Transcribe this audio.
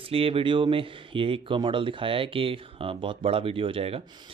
इसलिए वीडियो में ये एक मॉडल दिखाया है कि बहुत बड़ा वीडियो हो जाएगा।